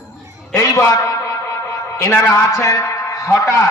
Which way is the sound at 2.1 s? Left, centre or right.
Left.